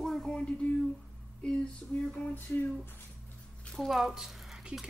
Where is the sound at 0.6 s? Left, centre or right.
Left.